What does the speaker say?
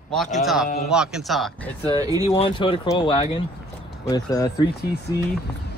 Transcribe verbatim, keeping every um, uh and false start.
Walk and talk, we'll walk and talk. It's a eighty-one Toyota Corolla wagon with a three T C.